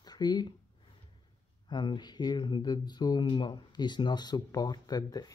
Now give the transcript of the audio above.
3, and here the zoom is not supported.